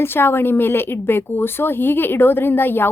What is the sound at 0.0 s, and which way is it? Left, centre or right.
Speech, left.